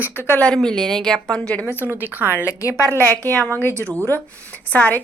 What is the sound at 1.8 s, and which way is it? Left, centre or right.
Speech, right.